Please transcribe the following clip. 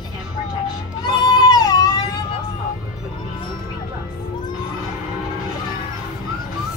And protection. 3 Plus Power with Nido 3 Plus.